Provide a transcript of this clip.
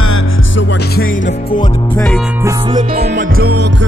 So I can't afford to pay. Put slip on my door.